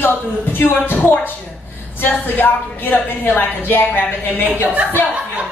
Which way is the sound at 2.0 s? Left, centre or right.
Left.